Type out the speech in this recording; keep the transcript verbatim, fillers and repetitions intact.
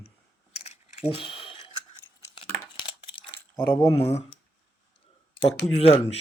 Uf. Araba mı? Bak bu güzelmiş.